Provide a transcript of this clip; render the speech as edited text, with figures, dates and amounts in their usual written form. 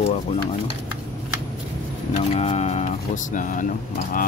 Ako ng ano, ng hose na ano, mahaba.